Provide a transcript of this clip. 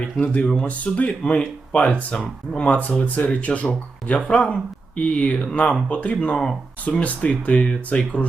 Не дивимося сюди, ми пальцем намацали цей рычажок діафрагм, і нам потрібно сумістити цей кружок.